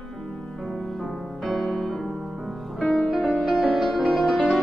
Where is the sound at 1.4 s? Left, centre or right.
Centre.